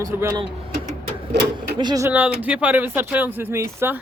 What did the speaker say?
Zrobioną. Myślę, że na dwie pary wystarczające jest miejsca.